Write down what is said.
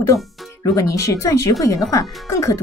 动。如果您是钻石会员的话，更可。